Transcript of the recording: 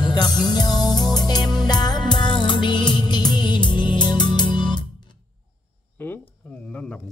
Gặp nhau em đã mang đi kỷ niệm. Ừ, nó nằm.